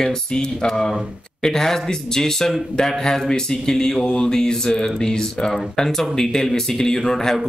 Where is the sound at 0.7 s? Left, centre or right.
Centre.